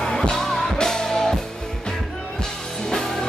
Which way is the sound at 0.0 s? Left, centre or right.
Centre.